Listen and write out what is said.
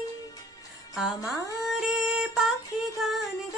আমারে পাখি গান।